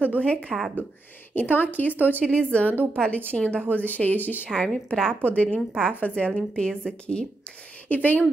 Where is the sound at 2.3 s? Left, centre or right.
Left.